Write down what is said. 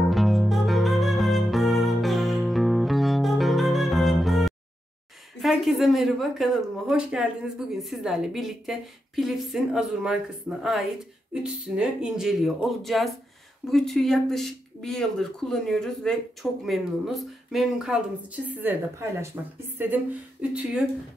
Herkese merhaba, kanalıma hoş geldiniz. Bugün sizlerle birlikte Philips'in Azur markasına ait ütüsünü inceliyor olacağız. Bu ütüyü yaklaşık bir yıldır kullanıyoruz ve çok memnunuz. Memnun kaldığımız için sizlere de paylaşmak istedim. Ütüyü